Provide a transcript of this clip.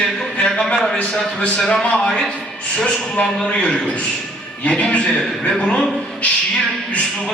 Yakın Peygamber Aleyhisselatü Vesselam'a ait söz kullandığını görüyoruz. 700'e yakın ve bunu şiir üslubuna